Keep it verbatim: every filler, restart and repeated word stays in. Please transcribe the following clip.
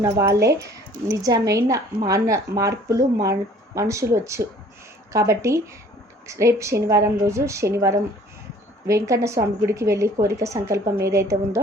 వాళ్ళే నిజమైన మాన మార్పులు మనుషులు వచ్చు. కాబట్టి రేపు శనివారం రోజు శనివారం వెంకన్న స్వామి గుడికి వెళ్ళి కోరిక సంకల్పం ఏదైతే ఉందో.